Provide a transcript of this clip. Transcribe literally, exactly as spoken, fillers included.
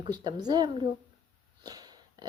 Якусь там землю.